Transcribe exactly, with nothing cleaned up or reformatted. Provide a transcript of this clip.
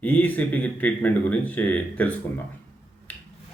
ఈఈసిపి treatment గురించి తెలుసుకుందాం.